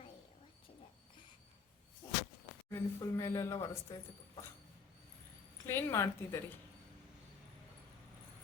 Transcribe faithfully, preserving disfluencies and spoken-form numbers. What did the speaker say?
Full ಮೇಲೆಲ್ಲ ಒರೆಸ್ತೈತೆ ಪಪ್ಪ, clean ಮಾಡ್ತಿದ್ದಾರೆ.